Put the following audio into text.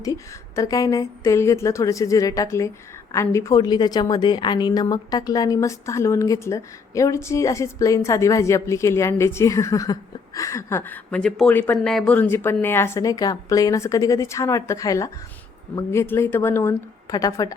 तर काही नाही, तेल घेतलं, थोडेसे जिरे टाकले, अंडी फोडली त्याच्यामध्ये आणि नमक टाकलं आणि मस्त हलवून घेतलं. एवढीची अशीच प्लेन साधी भाजी आपली केली अंड्याची. हां, म्हणजे पोळी पण नाही, बुरुंजी पण नाही, असं नाही का, प्लेन असं कधी कधी छान वाटतं खायला. मग घेतलं इथं बनवून फटाफट.